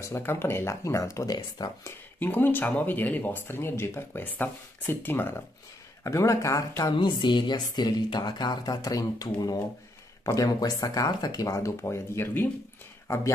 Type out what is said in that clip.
La campanella in alto a destra. Incominciamo a vedere le vostre energie per questa settimana. Abbiamo la carta Miseria Sterilità, carta 31. Poi abbiamo questa carta che vado poi a dirvi. Abbiamo